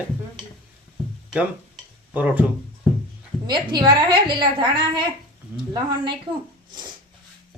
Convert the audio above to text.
કેમ પરોઠું? મેથી વાળા હે, લીલા ધાણા હે, લહણ નાખ્યું.